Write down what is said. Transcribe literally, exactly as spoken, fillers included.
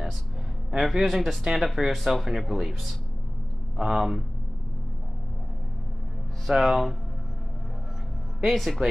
And refusing to stand up for yourself and your beliefs. Um, so, basically,